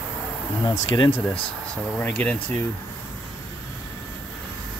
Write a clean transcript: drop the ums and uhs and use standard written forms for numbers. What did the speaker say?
And let's get into this. So we're going to get into